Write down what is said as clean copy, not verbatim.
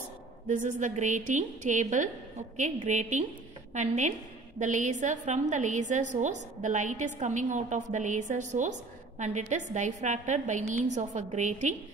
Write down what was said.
This is the grating table, okay, grating, and then the laser, from the laser source, the light is coming out of the laser source and it is diffracted by means of a grating.